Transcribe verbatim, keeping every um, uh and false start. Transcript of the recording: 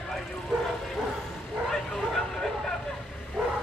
Aiutami! Aiutami!